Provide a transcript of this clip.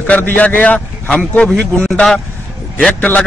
कर दिया गया। हमको भी गुंडा एक्ट लगा।